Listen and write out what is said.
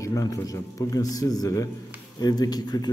Ercüment Hoca. Bugün sizlere evdeki kötü